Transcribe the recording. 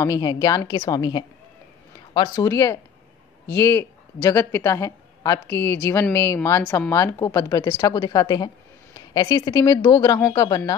है, ज्ञान के स्वामी हैं और सूर्य ये जगत पिता हैं, आपके जीवन में मान सम्मान को, पद प्रतिष्ठा को दिखाते हैं। ऐसी स्थिति में दो ग्रहों का बनना।